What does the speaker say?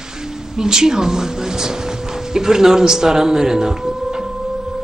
Ինչի համար բայց։ Իբր նոր նստարաններ են առնում։